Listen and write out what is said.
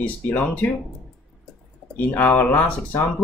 Is belong to. In our last example,